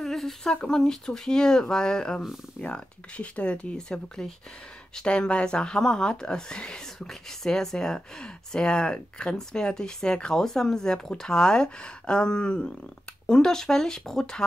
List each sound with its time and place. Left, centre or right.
0.0 s a sound: centre
0.7 s speech: centre
2.6 s speech: left